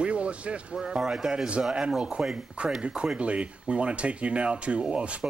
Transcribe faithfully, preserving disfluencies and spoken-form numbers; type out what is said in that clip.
We will assist wherever. All right, that is uh, Admiral Craig, Craig Quigley. We want to take you now to uh,